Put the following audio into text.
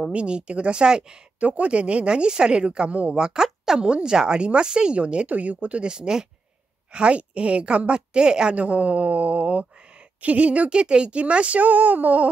見に行ってください。どこでね、何されるかもう分かったもんじゃありませんよね、ということですね。はい、頑張って、切り抜けていきましょう。もう。